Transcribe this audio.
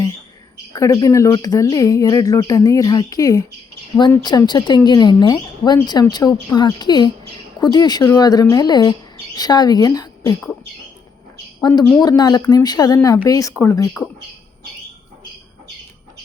ಕಡುಬಿನ ಲೋಟದಲ್ಲಿ 2 ಲೋಟ ನೀರು ಹಾಕಿ, 1 ಚಮಚ ತೆಂಗಿನೆಣ್ಣೆ, 1 ಚಮಚ ಉಪ್ಪು ಹಾಕಿ ಕುದಿಯೋ ಶುರುವಾದ್ರ ಮೇಲೆ ಶಾವಿಗೆಯನ್ನು ಹಾಕಬೇಕು. ಒಂದು 3-4 ನಿಮಿಷ ಅದನ್ನು ಬೇಯಿಸ್ಕೊಳ್ಬೇಕು.